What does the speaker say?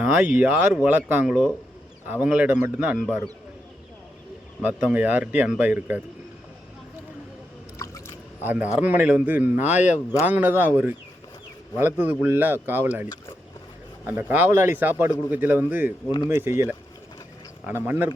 நாய் யார் வளர்க்காங்களோ அவங்களிடம் மட்டும்தான் அன்பாக இருக்கும். மற்றவங்க யார்கிட்டையும் அன்பாக இருக்காது. அந்த அரண்மனையில் வந்து நாயை வாங்கினதான் அவர், வளர்த்தது ஃபுல்லாக காவலாளி. அந்த காவலாளி சாப்பாடு கொடுக்கச்சில வந்து ஒன்றுமே செய்யலை. ஆனால் மன்னர்.